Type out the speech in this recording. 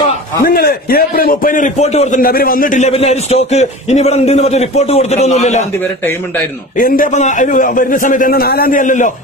നിങ്ങൾ April 30-ന് report കൊടുത്തിട്ടുണ്ട്, അവര് വന്നിട്ടില്ല. പിന്നെ ഒരു സ്റ്റോക്ക് ഇനി ഇവിടെ ഉണ്ടെന്ന് മറ്റേ റിപ്പോർട്ട് കൊടുത്തിട്ടൊന്നുമില്ലല്ലോ. 4-ാം തീയതി വരെ ടൈം ഉണ്ടായിരുന്നു. എന്റെ വരുന്ന സമയത്ത് എന്നാ 4-ാം തീയതി അല്ലല്ലോ.